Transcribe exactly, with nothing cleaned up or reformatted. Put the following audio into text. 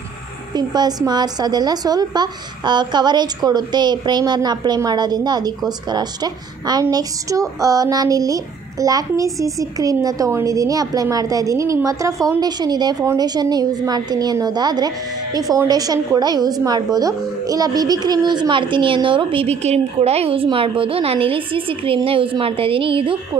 Pimples marks ಅದೆಲ್ಲ ಸ್ವಲ್ಪ coverage ಕೊಡುತ್ತೆ ಪ್ರೈಮರ್ನ ಅಪ್ಲೈ ಮಾಡೋದ್ರಿಂದ, ಅದಕ್ಕೋಸ್ಕರ ಅಷ್ಟೇ. ಆ್ಯಂಡ್ ನೆಕ್ಸ್ಟು ನಾನಿಲ್ಲಿ ಲ್ಯಾಕ್ಮಿ ಸಿ ಸಿ ಕ್ರೀಮ್ನ ತೊಗೊಂಡಿದ್ದೀನಿ, ಅಪ್ಲೈ ಮಾಡ್ತಾಯಿದ್ದೀನಿ. ನಿಮ್ಮ ಹತ್ರ ಫೌಂಡೇಶನ್ ಇದೆ, ಫೌಂಡೇಶನ್ನ ಯೂಸ್ ಮಾಡ್ತೀನಿ ಅನ್ನೋದಾದರೆ ಈ ಫೌಂಡೇಶನ್ ಕೂಡ ಯೂಸ್ ಮಾಡ್ಬೋದು. ಇಲ್ಲ B B cream use ಮಾಡ್ತೀನಿ ಅನ್ನೋರು B B cream ಕೂಡ ಯೂಸ್ ಮಾಡ್ಬೋದು. ನಾನಿಲ್ಲಿ ಸಿ ಸಿ ಕ್ರೀಮ್ನ ಯೂಸ್ ಮಾಡ್ತಾಯಿದ್ದೀನಿ. ಇದು ಕೂಡ.